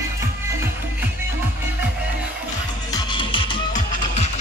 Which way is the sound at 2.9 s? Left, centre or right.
Centre.